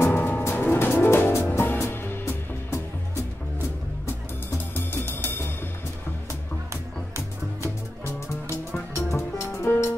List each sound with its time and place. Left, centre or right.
0.1 s music: left
4.7 s music: left
6.7 s music: right
8.9 s music: left